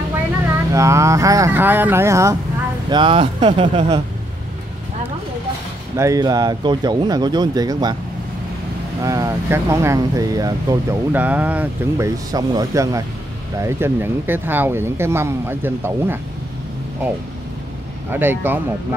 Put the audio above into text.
Quay nó lên. Dạ, hai anh này hả? Dạ. Đây là cô chủ nè cô chú anh chị các bạn. Các món ăn thì cô chủ đã chuẩn bị xong rồi hết trơn rồi, để trên những cái thau và những cái mâm ở trên tủ nè. Ồ, ở đây có một món.